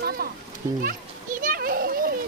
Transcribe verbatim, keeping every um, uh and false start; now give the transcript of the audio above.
Hmm.